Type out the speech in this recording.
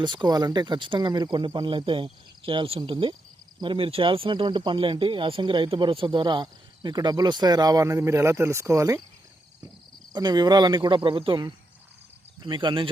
తెలుసుకోవాలంటే ఖచ్చితంగా మీరు కొన్ని పనులు అయితే చేయాల్సి ఉంటుంది. మరి మీరు చేయాల్సినటువంటి పనులు ఏంటి, యాసంగి రైతు భరోసా ద్వారా మీకు డబ్బులు వస్తాయా రావా అనేది మీరు ఎలా తెలుసుకోవాలి అనే వివరాలన్నీ కూడా ప్రభుత్వం మీకు అందించడం.